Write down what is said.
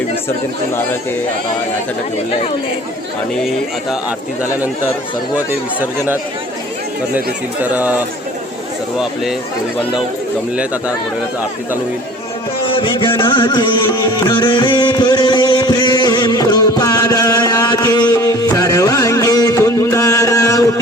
विसर्जनचे नारळ ते आता या साईडला ठेवलेले आहेत आणि आता आरती झाल्यानंतर सर्व ते विसर्जनात करण्यात येतील. तर सर्व आपले कोळी बांधव जमले आहेत. आता थोड्या वेळात आरती चालू होईल. विघ्नाचे नरवे पूर्वे प्रेम कृपा दयाचे सर्वांगी सुंदर.